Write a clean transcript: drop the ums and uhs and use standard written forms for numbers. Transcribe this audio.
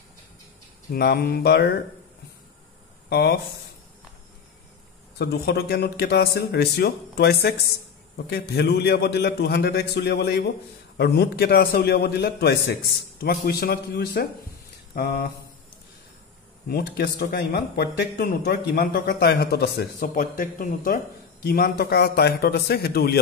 Number of, চ' 200 টকীয়া note কেইটা আছিল? Ratio twice x, okay. Value উলিয়াব দিলে 200 এক্স উলিয়াব লাগিব আৰু নোট কেইটা আছে উলিয়াব দিলে টুৱাইচ এক্স। তোমাক কুৱেশ্যনত কি কৈছে? মুঠ কেছ টকা ইমান, প্ৰত্যেকটো নোটৰ কিমান টকা তাইৰ হাতত আছে। চ' প্ৰত্যেকটো নোটৰ কিমান টকা তাইৰ হাতত আছে সেইটো উলিয়াব।